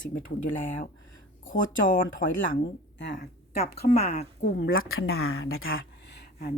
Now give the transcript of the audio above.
ศีเมถุนอยู่แล้ว โคจรถอยหลัง กลับเข้ามากลุ่มลัคนานะคะ